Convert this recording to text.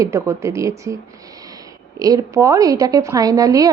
সেদ্ধ করতে দিয়েছি। এরপর এটাকে ফাইনালি।